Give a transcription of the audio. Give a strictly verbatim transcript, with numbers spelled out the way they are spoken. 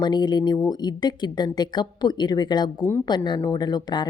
ಮನೆಯಲ್ಲಿ ನೀವು ಇದ್ದಕ್ಕಿದ್ದಂತೆ ಕಪ್ಪು ಇರುವೆಗಳ ಗುಂಪನ್ನು ನೋಡಲು ಪ್ರಾರಂಭಿಸಿ.